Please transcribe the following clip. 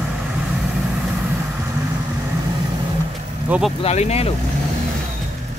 Hop taline lho.